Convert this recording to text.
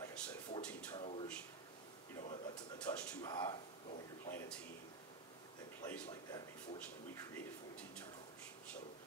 Like I said, 14 turnovers, you know, a touch too high, but when you're playing a team that plays like that, I mean, fortunately, we created 14 turnovers. So.